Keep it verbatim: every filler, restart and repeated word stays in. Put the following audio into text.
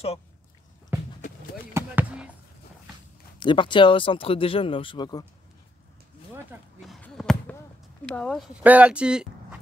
Il est parti au centre des jeunes là, je sais pas quoi. Bah ouais, c'est Penalty.